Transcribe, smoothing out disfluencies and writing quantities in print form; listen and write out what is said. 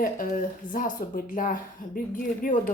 Засоби для.